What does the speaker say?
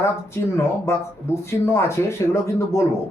খারাপ চিহ্ন বা দুশ্চিহ্ন আছে সেগুলো কিন্তু বলবো।